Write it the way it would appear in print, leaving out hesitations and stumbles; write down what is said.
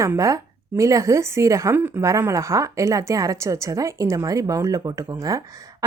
நம்ம மிளகு, சீரகம், வரமிளகா எல்லாத்தையும் அரைச்சி வச்சதை இந்த மாதிரி பவுலில் போட்டுக்கோங்க.